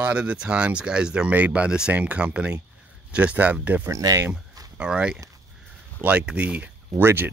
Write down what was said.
A lot of the times, guys, they're made by the same company, just have a different name, all right? Like the Ridgid.